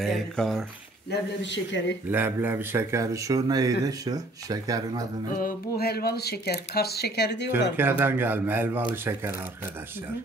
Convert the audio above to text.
Baker. Leblebi şekeri. Leblebi şekeri. Şu neydi şu? Şekerin adı ne? Bu helvalı şeker. Kars şekeri diyorlar. Türkiye'den gelme helvalı şeker arkadaşlar.